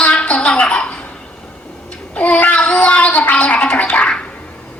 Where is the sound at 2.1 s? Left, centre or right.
Left.